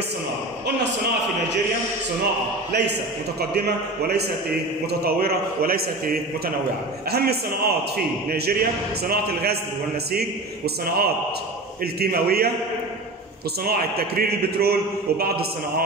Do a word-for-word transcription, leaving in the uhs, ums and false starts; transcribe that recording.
الصناعة. قلنا الصناعة في نيجيريا صناعة ليست متقدمة وليست إيه؟ متطورة وليست إيه؟ متنوعة. أهم الصناعات في نيجيريا صناعة الغزل والنسيج والصناعات الكيماوية وصناعة تكرير البترول وبعض الصناعات.